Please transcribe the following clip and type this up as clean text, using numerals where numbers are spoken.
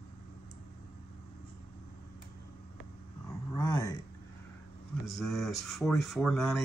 All right. What is this? $44.99.